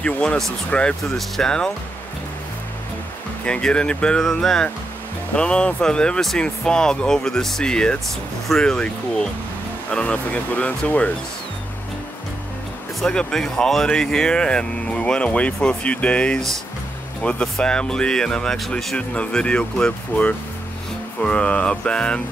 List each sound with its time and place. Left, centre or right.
0.0 s speech: centre
1.1 s speech: centre
3.4 s speech: centre
13.0 s speech: centre
18.9 s speech: centre